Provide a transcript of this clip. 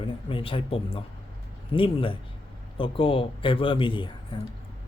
เนี่ยไม่ใช่ปุ่มเนาะ นิ่มเลย โลโก้ AVerMedia นะ